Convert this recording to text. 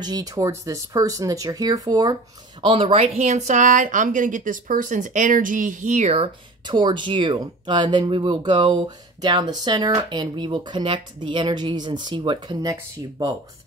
Towards this person that you're here for. On the right-hand side, I'm going to get this person's energy here towards you. And then we will go down the center and we will connect the energies and see what connects you both.